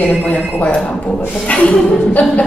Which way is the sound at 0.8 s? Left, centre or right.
Centre.